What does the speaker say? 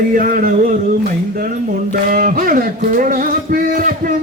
ஒரு மைந்தனும் உண்டோ. அட கூட பிறப்பும்.